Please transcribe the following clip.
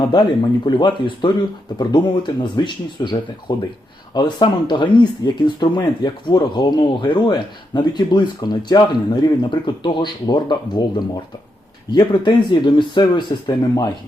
Надалі маніпулювати історію та придумувати незвичні сюжети ходи. Але сам антагоніст, як інструмент, як ворог головного героя, навіть і близько не тягне на рівень, наприклад, того ж лорда Волдеморта. Є претензії до місцевої системи магії.